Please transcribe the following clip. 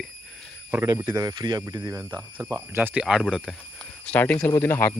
ಹೊರಗಡೆ ಬಿಟ್ಟಿದ್ದಾವೆ, ಫ್ರೀ ಆಗಿ ಬಿಟ್ಟಿದ್ದೀವಿ ಅಂತ ಸ್ವಲ್ಪ ಜಾಸ್ತಿ ಆಡ್ಬಿಡುತ್ತೆ. ಸ್ಟಾರ್ಟಿಂಗ್ ಸ್ವಲ್ಪ ದಿನ ಹಾಕಿ.